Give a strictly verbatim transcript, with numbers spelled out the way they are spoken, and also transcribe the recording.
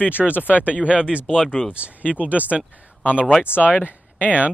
Feature is the fact that you have these blood grooves equal distant on the right side and